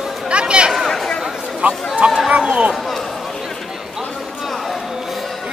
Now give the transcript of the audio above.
낮게. 잡지 말고.